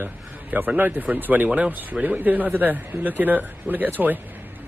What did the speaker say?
Girlfriend, no different to anyone else, really. What are you doing over there? You looking at, you want to get a toy?